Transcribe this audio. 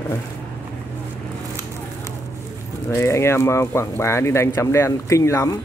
Đấy, anh em quảng bá đi đánh chấm đen kinh lắm.